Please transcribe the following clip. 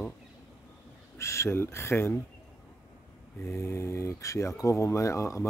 של חן, כשיעקב אמר.